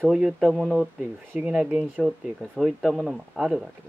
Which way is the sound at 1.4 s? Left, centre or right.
Right.